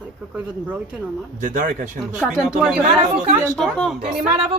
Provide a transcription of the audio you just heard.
Kërkoj vetëmbrojtje normal. Bledari ka qenë në shtëpi në ato Ka tentuar të vrasë momente apo thjesht Po, Keni marrë.